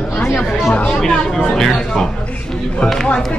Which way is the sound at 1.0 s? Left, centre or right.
Centre.